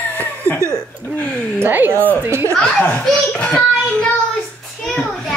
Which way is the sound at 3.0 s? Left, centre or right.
Centre.